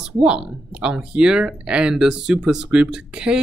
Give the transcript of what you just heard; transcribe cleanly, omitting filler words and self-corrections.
1 on here and the superscript k.